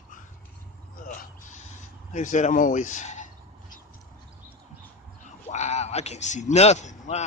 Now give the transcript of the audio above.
Like I said, I'm always, wow, I can't see nothing. Wow.